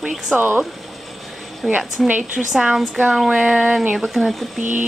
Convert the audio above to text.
Weeks old. We got some nature sounds going. You're looking at the